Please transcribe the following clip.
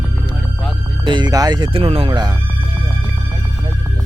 இதுக்கு ஆறு செத்துன்னு ஒன்றுங்கடா.